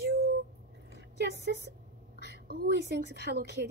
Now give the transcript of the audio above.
Yes, this always thinks of Hello Kitty.